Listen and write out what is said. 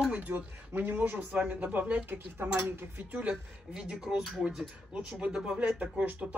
Идет. Мы не можем с вами добавлять каких-то маленьких фитюлек в виде кроссбоди. Лучше бы добавлять такое что-то.